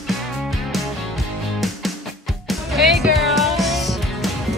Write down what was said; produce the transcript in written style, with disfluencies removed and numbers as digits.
Hey girls!